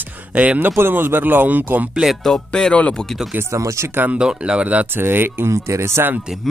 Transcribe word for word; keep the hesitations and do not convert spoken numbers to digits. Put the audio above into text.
Eh, no podemos verlo aún completo, pero lo poquito que estamos checando, la verdad se ve interesante.